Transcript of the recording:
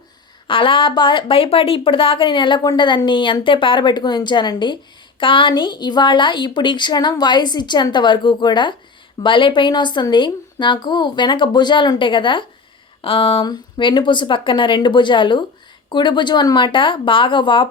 అలా భయపడి ఇప్పటిదాకా నేను వెళ్ళకుండా దాన్ని అంతే పేరబెట్టుకుని ఉంచానండి. కానీ ఇవాళ ఇప్పుడు ఈ క్షణం వాయిస్ ఇచ్చేంత వరకు కూడా భలే పెయిన్ వస్తుంది నాకు. వెనక భుజాలు ఉంటాయి కదా, వెన్నుపూస పక్కన రెండు భుజాలు, కుడి భుజం అనమాట బాగా వాపు.